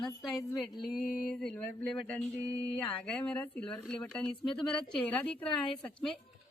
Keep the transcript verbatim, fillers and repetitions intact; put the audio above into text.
Size भेटली silver play बटनची. आ गया मेरा silver play button. इसमें तो मेरा चेहरा दिख रहा है सच में.